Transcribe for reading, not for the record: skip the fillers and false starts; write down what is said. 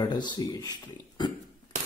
That is CH3.